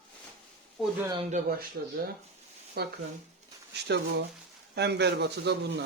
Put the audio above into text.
O dönemde başladı. Bakın işte bu. En berbatı da bunlar.